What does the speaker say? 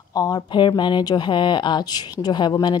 और फिर मैंने जो है आज जो है वो मैंने।